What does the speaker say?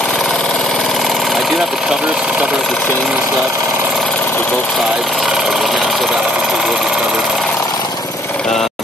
I do have the covers to cover up the chain and stuff for both sides of the so that obviously will be covered.